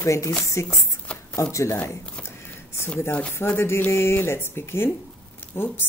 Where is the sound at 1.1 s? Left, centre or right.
Centre.